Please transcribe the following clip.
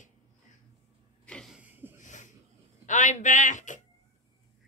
I'm back.